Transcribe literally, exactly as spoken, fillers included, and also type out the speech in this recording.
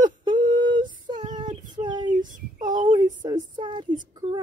Sad face. Oh, he's so sad. He's crying.